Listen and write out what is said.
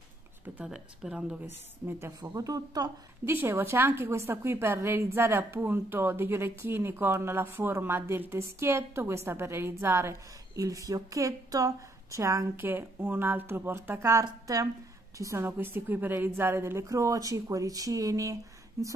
Aspettate, sperando che si metta a fuoco tutto. Dicevo, c'è anche questa qui per realizzare appunto degli orecchini con la forma del teschietto, questa per realizzare il fiocchetto, c'è anche un altro portacarte, ci sono questi qui per realizzare delle croci, cuoricini.